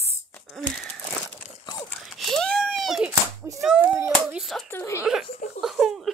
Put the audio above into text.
Harry! Okay, we stopped the video. We stopped the video.